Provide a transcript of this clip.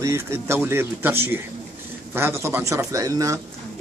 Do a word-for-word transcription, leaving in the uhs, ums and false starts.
طريق الدولة بالترشيح، فهذا طبعا شرف لنا.